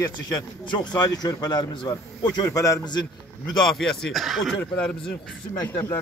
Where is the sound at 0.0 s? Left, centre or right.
Left.